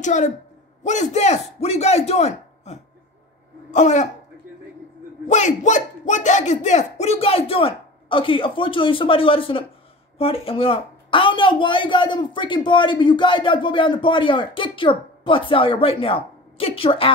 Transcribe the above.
Trying to. What is this? What are you guys doing? Oh my god. Wait, what? What the heck is this? What are you guys doing? Okay, unfortunately, somebody let us in a party and we don't. I don't know why you guys have a freaking party, but you guys not supposed to be on the party out here. Get your butts out here right now. Get your ass.